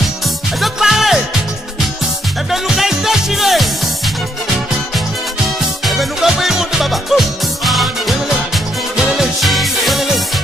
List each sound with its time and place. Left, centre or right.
0.6 s music: centre
2.5 s music: centre
5.6 s music: centre